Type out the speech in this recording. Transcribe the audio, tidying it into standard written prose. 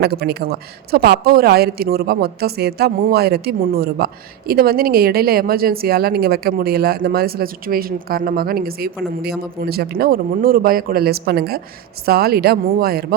கணக்கு பண்ணிக்கோங்க. ஸோ அப்போ ஒரு 1100 ரூபாய், மொத்தம் சேர்த்தா 3300 ரூபாய். இதை வந்து நீங்கள் இடையில எமர்ஜென்சியால் நீங்கள் வைக்க முடியலை, இந்த மாதிரி சில சுச்சுவேஷன் காரணமாக நீங்கள் சேவ் பண்ண முடியாமல் போணுச்சு அப்படின்னா ஒரு 300 ரூபாயை கூட லெஸ் பண்ணுங்கள். சாலிடாக 3000 ரூபாய்.